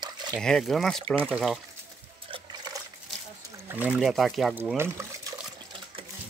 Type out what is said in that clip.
É regando as plantas, ó. A minha mulher tá aqui aguando.